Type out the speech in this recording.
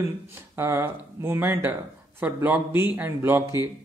movement for block B and block A.